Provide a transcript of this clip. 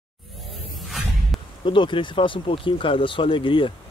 Dodô, queria que você falasse um pouquinho, cara, da sua alegria.